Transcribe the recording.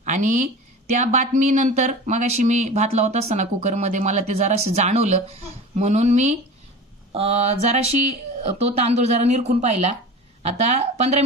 आणि त्या बातमीनंतर मगाशी मी भात लावत असताना कुकरमध्ये मला ते जराशी जाणवलं, म्हणून मी जराशी तो तांदूळ जरा निरखून पाहिला. आता 15.